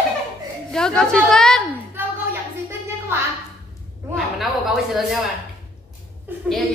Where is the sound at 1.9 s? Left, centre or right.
Centre.